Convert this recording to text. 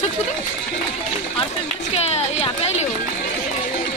और के यहाँ पे।